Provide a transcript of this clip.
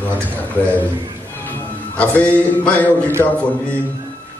Ate kakraa bi. Afei maa yɛ otwitwa mfoni.